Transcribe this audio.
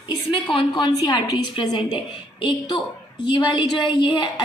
इसमें कौन कौन सी आर्टरीज प्रेजेंट है? एक तो ये वाली जो है ये है।